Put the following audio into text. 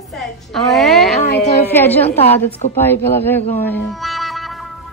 Ah, é? Ah, então eu fui adiantada. Desculpa aí pela vergonha.